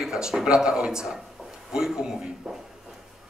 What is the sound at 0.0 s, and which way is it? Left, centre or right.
A man's voice, centre.